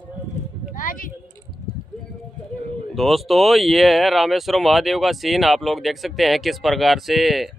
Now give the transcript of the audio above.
दोस्तों ये है रामेश्वर महादेव का सीन, आप लोग देख सकते हैं किस प्रकार से।